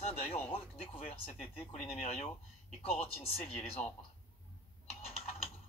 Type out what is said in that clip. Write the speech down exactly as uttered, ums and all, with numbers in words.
D'ailleurs, ont redécouvert cet été. Colline Emerio et Corentine Cellier les ont rencontrés.